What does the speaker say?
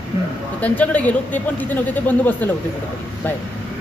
तर त्यांच्याकडे गेलो, ते पण तिथे नव्हते, ते बंदोबस्ताला होते कुठेतरी बाहेर.